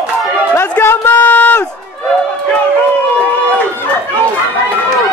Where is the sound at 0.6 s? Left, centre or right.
Left.